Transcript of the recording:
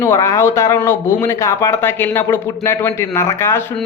వరాహావతారంలో భూమిని కాపాడతాకెళ్ళినప్పుడు పుట్టినటువంటి నరకాసురుని.